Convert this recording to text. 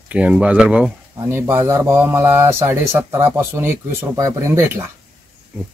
Okay, आणि बाजारभाव? आणि बाजारभाव मला 17.5 पासून 21 रुपयापर्यंत भेटला.